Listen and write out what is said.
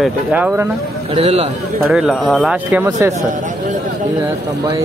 Rate. Yeah ఊరన్నా? అడవిಲ್ಲ. అడవిల్ల. లాస్ట్కి ఏమొస్తాయి sir? 90.